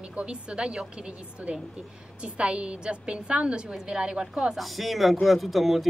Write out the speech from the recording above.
Visto dagli occhi degli studenti. Ci stai già pensando? Ci vuoi svelare qualcosa? Sì, ma è ancora tutto molto